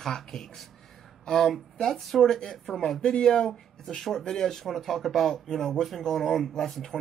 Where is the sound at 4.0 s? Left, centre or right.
Centre.